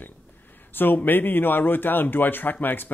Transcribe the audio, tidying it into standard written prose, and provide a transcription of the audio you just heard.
So maybe, I wrote down, do I track my expenses?